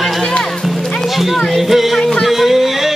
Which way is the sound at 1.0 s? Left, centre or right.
Centre.